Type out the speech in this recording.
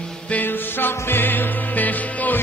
Intensamente estoy.